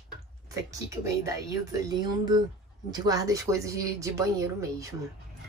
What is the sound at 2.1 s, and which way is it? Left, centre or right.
A woman's voice, centre.